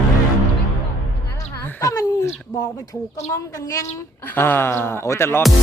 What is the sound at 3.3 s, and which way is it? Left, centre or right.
Speech, left.